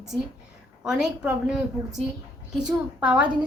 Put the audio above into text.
অনেক প্রবলেমে ভুগছি। কিছু পাওয়া জিনিস।